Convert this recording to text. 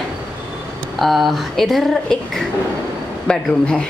इधर एक बेडरूम है।